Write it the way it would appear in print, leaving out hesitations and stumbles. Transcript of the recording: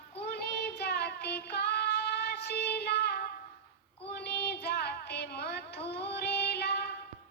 कुणी जाते काशीला, कुणी जाते मथुरेला.